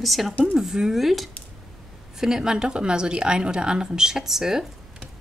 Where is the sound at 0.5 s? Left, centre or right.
Centre.